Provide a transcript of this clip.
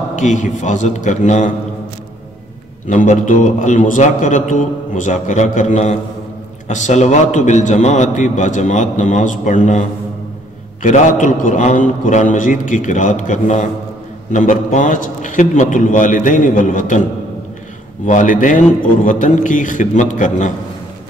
की हिफाजत करना। नंबर 2, अल-मुज़ाकरतु, मुज़ाकरा करना। अस्सलवातु बिल जमाअती, बाजमात नमाज पढ़ना। क़िराअतुल कुरान, कुरान मजीद की क़िराअत करना। नंबर 5, खिदमतुल वालिदैन वल वतन, वालिदैन और वतन की खिदमत करना।